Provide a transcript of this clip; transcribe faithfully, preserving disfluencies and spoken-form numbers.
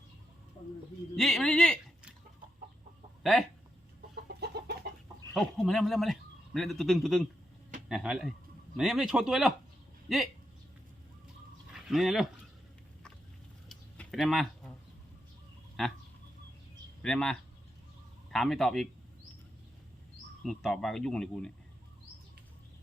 ยี่มานี่ยี่ เฮ้ย โอ้โหมาแล้วมาแล้วมาแล้วมาแล้วตัวตึงตัวตึง เนี่ยมาเลยมานี่มานี่โชว์ตัวเร็ว ยี่ มานี่เร็ว ไปไหนมา ฮะ ไปไหนมา ถามไม่ตอบอีก มึงตอบมาก็ยุ่งเลยกูเนี่ย